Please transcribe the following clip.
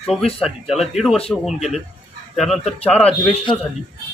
24 साली, ज्याला 1.5 वर्ष होऊन गेले, त्यानंतर चार अधिवेशनं झाली.